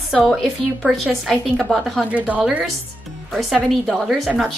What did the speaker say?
So if you purchase, I think about $100 or $70, I'm not